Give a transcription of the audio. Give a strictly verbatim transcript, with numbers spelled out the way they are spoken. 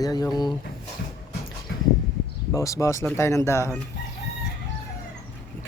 Yung bawas-bawas lang tayo ng dahon.